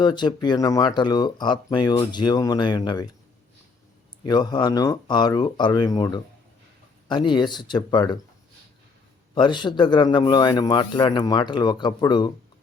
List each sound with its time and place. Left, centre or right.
0.0 s speech: centre
4.3 s speech: centre
9.3 s speech: centre